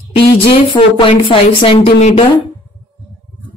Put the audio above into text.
PJ 4.5 centimeter.